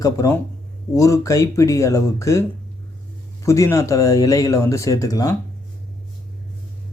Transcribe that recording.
அதுக்கப்புறம் ஒரு கைப்பிடி அளவுக்கு புதினா இலைகளை வந்து சேர்த்துக்கலாம்.